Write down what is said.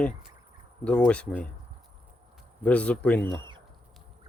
До 8. Беззупинно.